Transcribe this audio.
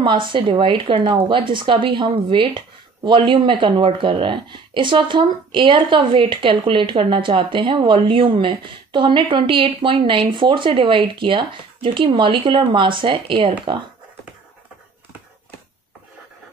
मास से डिवाइड करना होगा जिसका भी हम वेट वॉल्यूम में कन्वर्ट कर रहे हैं। इस वक्त हम एयर का वेट कैलकुलेट करना चाहते हैं वॉल्यूम में, तो हमने 28.94 से डिवाइड किया जो कि मॉलिक्यूलर मास है एयर का।